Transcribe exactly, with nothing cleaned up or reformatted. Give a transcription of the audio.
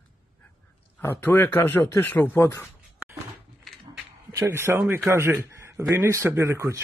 A tu je, kaže, otišla u podrum. Čekaj, samo mi kaže, vi niste bili kući.